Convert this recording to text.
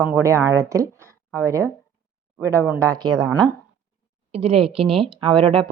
കൂടി ആഴത്തിൽ അവർ വിടവുണ്ടാക്കിയതാണ്. ഇതിലേക്കിനി അവരുടെ.